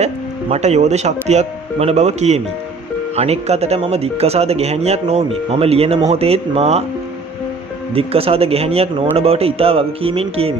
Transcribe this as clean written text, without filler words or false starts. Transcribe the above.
මට යෝධ ශක්තියක් වන බව කියමි. අනෙක් අතට මම දික්කසාද ගැහැණියක් නොවමි. මම ලියන මොහොතේත් මා දික්කසාද ගැහැණියක් නොවන බවට ඉතා වගකීමෙන් කියමි.